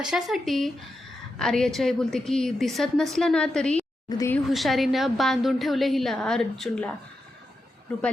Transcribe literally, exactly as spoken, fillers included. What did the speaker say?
कशासाठी? आर्याची आई बोलते की दिसत नसलं ना तरी अगदी हुशारीनं बांधून ठेवलं हिला अर्जुनला. रुपाली.